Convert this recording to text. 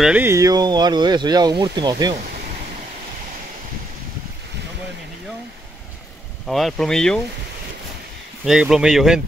Jurelillo o algo de eso, ya como última opción. A ver, el plomillo. Mira qué plomillo, gente.